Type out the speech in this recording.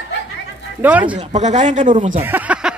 Don. Pagagayan kanu rumun san.